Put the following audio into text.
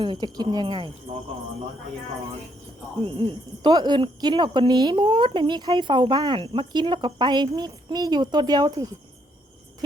จะกินยังไง รอก่อนรอให้เขาเย็นก่อน ตัวอื่นกินแล้วก็หนีหมดไม่มีใครเฝ้าบ้าน มากินแล้วก็ไปมีอยู่ตัวเดียวที่